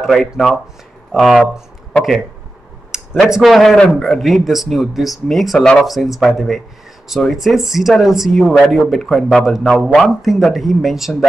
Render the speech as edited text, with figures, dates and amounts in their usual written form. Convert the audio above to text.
Right now. Okay, let's go ahead and read this news. This makes a lot of sense, by the way. So it says Citadel CEO value Bitcoin bubble. Now, one thing that he mentioned